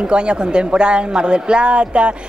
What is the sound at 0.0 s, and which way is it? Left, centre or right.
Speech, right.